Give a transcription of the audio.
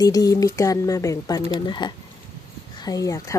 ดีๆ มีการมาแบ่งปันกันนะคะ ใครอยากทำ